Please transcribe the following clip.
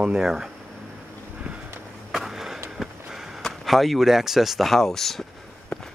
There. How you would access the house.